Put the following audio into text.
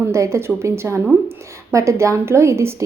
ముందైతే చూపించాను. బట్ దాంట్లో ఇది.